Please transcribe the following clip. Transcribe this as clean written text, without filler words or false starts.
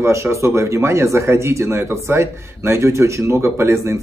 Ваше особое внимание, заходите на этот сайт, найдете очень много полезной информации.